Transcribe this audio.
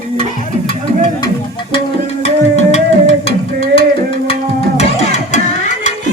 நாங்கள் இப்பொழுதே சென்றிடுவோம்.